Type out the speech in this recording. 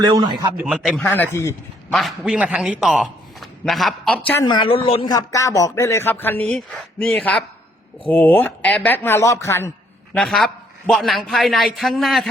เร็วหน่อยครับ เดี๋ยวมันเต็ม 5 นาที มาวิ่งมาทางนี้ต่อ นะครับ ออปชั่นมาล้นๆครับ กล้าบอกได้เลยครับคันนี้นี่ครับโหแอร์แบ็กมารอบคันนะครับ เบาะหนังภายในทั้งหน้า